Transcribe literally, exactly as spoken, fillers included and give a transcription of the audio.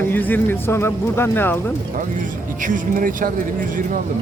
yüz yirmi sonra buradan ne aldın? Tamam, yüz, iki yüz bin lira içerideydim, yüz yirmi aldım.